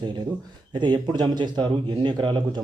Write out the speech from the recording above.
చేయలేదు. అయితే ఎప్పుడు జమ చేస్తారు, ఎన్ని ఎకరాలకు జమ